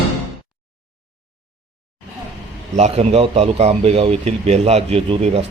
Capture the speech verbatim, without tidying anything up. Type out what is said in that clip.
लाखनगाव, तालुका आंबेगाव येथील बेल्हा जेजुरी रस्ता.